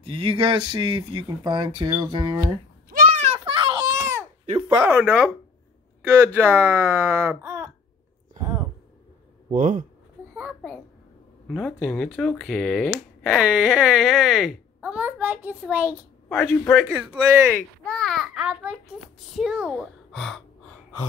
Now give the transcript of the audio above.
Did you guys see if you can find Tails anywhere? Yeah, I found him! You found him? Good job! Oh. What? What happened? Nothing. It's okay. Hey, hey, hey! Almost broke his leg. Why'd you break his leg? No, I broke his shoe.